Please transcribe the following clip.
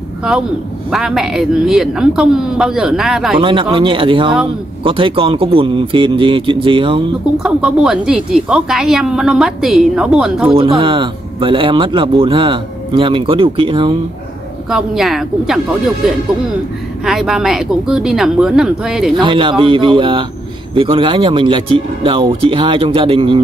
Không, ba mẹ hiền lắm, không bao giờ na rầy. Có nói nặng nói nhẹ gì không? Có thấy con có buồn phiền gì, chuyện gì không? Nó cũng không có buồn gì, chỉ có cái em nó mất thì nó buồn thôi. Buồn ha. Vậy là em mất là buồn ha. Nhà mình có điều kiện không? Không, nhà cũng chẳng có điều kiện, cũng hai ba mẹ cũng cứ đi nằm mướn nằm thuê để lo. Hay là vì con gái nhà mình là chị đầu, chị hai trong gia đình.